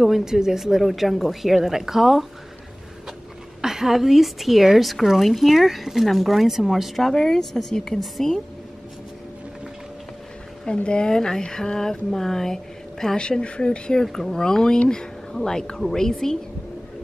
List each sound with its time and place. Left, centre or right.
0.0 s a woman's voice: centre
3.6 s a woman's voice: centre
10.7 s a woman's voice: left